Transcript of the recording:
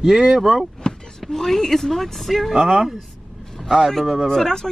Yeah, bro. This boy is not serious. Uh-huh. All right, bye, bye, bye, bye. So that's why.